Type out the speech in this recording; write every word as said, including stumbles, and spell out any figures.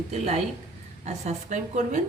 Like আর subscribe করবেন।